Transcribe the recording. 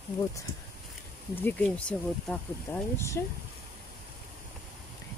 Вот, двигаемся вот так вот дальше.